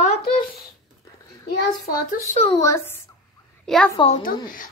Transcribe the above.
E as fotos suas. E a foto.